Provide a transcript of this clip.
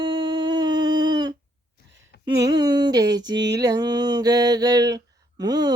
നിന്റെ ചിലങ്കകൾ.